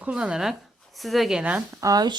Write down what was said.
Kullanarak size gelen A3